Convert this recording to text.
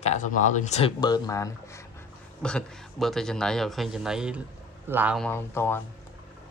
កាកសំណល់ដូចទៅបឺតហ្មងបឺតទៅចំណីឲ្យឃើញចំណីឡើងមកមិនតាន់។